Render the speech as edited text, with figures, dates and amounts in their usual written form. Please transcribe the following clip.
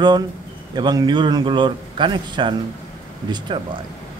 এবং নিউরনগুলোর connection disturb হয়।